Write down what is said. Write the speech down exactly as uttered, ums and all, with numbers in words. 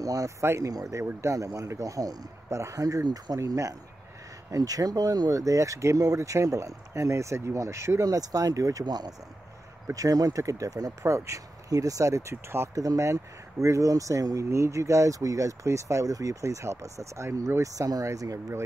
Want to fight anymore. They were done. They wanted to go home. About a hundred and twenty men. And Chamberlain, they actually gave them over to Chamberlain. And they said, you want to shoot them, that's fine. Do what you want with them. But Chamberlain took a different approach. He decided to talk to the men, reason with them, saying, we need you guys. Will you guys please fight with us? Will you please help us? That's, I'm really summarizing it really.